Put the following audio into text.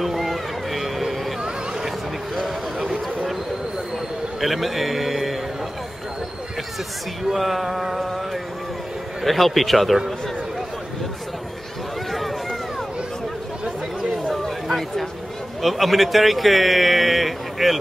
איך זה נקרא? How it's called? איך זה סיוע? Help each other. Humanitarian help.